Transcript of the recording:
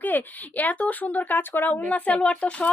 ওকে, এত সুন্দর কাজ করা, ওড়না সালোয়ার তো সব।